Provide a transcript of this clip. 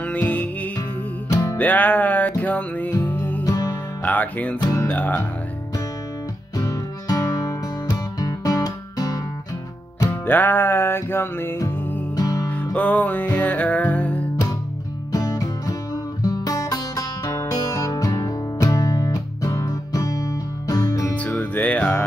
That company, I can't deny. That company, oh yeah. Until the day I